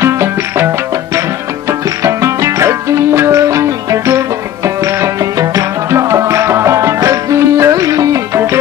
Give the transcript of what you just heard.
Adduunyay.